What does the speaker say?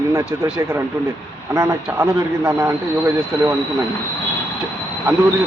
నిన్న చిత్రశేఖర్ అంటుండే, అన్న నాకు చాలా పెరిగింది అన్న అంటే యోగా చేస్తలేవు అనుకున్నాను. అందుగురించి.